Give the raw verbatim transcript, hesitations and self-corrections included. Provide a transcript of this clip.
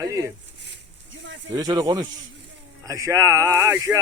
Hadi. İyi şöyle konuş. Aşağı aşağı.